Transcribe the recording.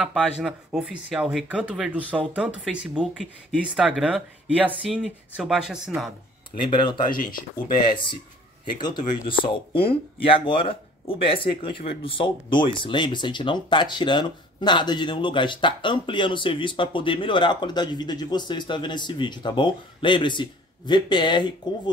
Página oficial Recanto Verde do Sol, tanto Facebook e Instagram, e assine seu baixo assinado. Lembrando, tá, gente? UBS Recanto Verde do Sol 1 e agora UBS Recanto Verde do Sol 2. Lembre-se, a gente não tá tirando nada de nenhum lugar, a gente tá ampliando o serviço para poder melhorar a qualidade de vida de vocês que estão vendo esse vídeo, tá bom? Lembre-se, VPR com